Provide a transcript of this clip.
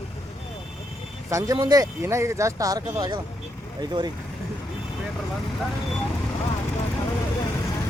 ಸಂಜೆ ಮುಂದೆ ಇನ್ನ ಈಗ ಜಸ್ಟ್ 6ಕ್ಕದು ಆಗ್ಯದ, 5:30.